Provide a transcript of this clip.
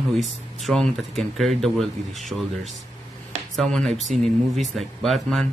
Who is strong that he can carry the world in his shoulders. Someone I've seen in movies like Batman,